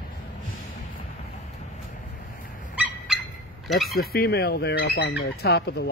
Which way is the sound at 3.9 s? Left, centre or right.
Left.